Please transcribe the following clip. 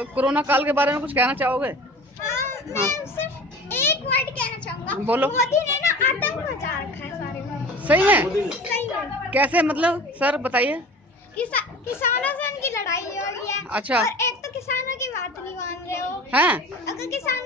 Corona काल के बारे में कुछ कहना चाहोगे? हाँ, मैं सिर्फ एक वर्ड कहना चाहूंगा। बोलो। मोदी ने ना आतंक मचा रखा है सारे में। सही में? सही में। कैसे मतलब सर बताइए। किसानों से उनकी लड़ाई हो रही है। अच्छा। और एक तो किसानों की बात नहीं मान रहे हो। हैं? अगर किसान।